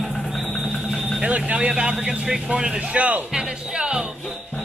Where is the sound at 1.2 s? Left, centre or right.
Right.